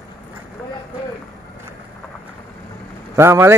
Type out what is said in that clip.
Tamam.